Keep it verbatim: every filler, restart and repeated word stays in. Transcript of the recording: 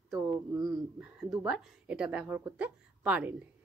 তো দুবার এটা ব্যবহার করতে পারেন।